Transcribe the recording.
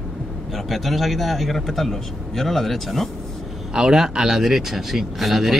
Y a los peatones aquí hay que respetarlos. Y ahora a la derecha, ¿no? Ahora a la derecha, sí. A la derecha.